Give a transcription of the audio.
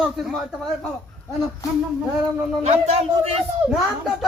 নামতাম বুঝিস। নাম।